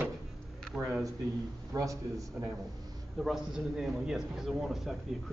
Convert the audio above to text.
Whereas the rust is enamel. The rust is an enamel, yes, because it won't affect the acrylic.